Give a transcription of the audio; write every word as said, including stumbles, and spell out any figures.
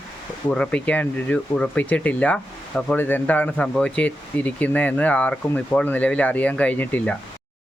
ഉറപ്പിക്കാൻ ഒരു ഉറപ്പിച്ചിട്ടില്ല. അപ്പോൾ ഇതെന്താണ് സംഭവിച്ചിരിക്കുന്നതെന്ന് ആർക്കും ഇപ്പോൾ നിലവിൽ അറിയാൻ കഴിഞ്ഞിട്ടില്ല.